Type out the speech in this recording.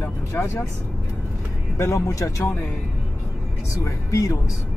Las muchachas, ver los muchachones, sus espiros.